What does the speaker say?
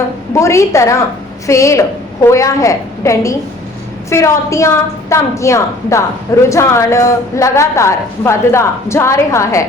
بری طرح فیل ہویا ہے۔ ڈنڈی۔ پھروتیاں دھمکیاں دا رجحان لگاتار ودھدا جا رہیا ہے۔